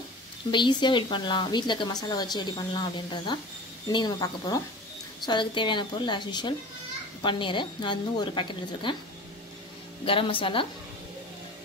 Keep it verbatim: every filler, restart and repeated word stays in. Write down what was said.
ரொம்ப ஈஸியாக ரெடி பண்ணலாம், வீட்டில் இருக்க மசாலா வச்சு ரெடி பண்ணலாம் அப்படின்றது தான் இன்றைக்கி நம்ம பார்க்க போகிறோம். ஸோ அதுக்கு தேவையான பொருள் ஆஸ் யூஷுவல் பன்னீர். நான் வந்து ஒரு பேக்கெட் எடுத்துருக்கேன். கரம் மசாலா.